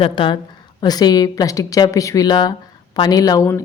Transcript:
जातात. असे प्लास्टिकच्या पिशवीला पाणी लावून.